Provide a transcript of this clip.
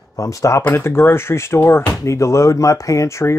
If I'm stopping at the grocery store, need to load my pantry